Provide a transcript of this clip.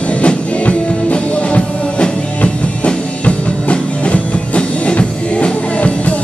I can feel the world. We still have.